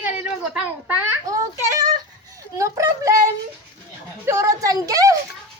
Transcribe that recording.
Gani na mag-utang-utang, ah. Okay, ah. No problem. Duro tiyangge.